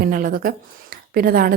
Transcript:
പിന്നുള്ളതൊക്കെ. പിന്നെ ഇതാണ്.